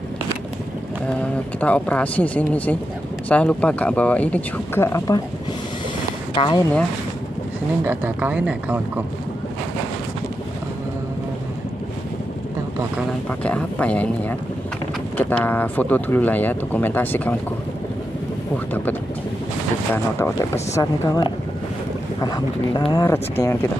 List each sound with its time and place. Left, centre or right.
1.2 s speech: centre
6.3 s speech: left
7.8 s speech: centre
13.4 s speech: centre
18.7 s speech: centre